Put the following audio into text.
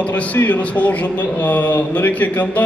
России, расположен на реке Канда.